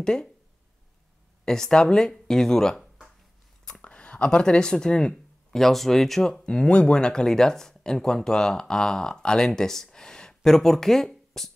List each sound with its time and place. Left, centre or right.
0.0 s speech: centre
1.4 s speech: centre
3.8 s speech: left
5.5 s speech: centre
6.4 s speech: centre